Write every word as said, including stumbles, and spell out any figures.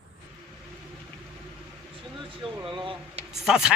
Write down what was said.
现在接过来了。啥菜？